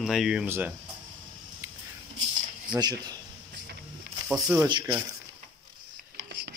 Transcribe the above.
На UMZ. Значит, посылочка.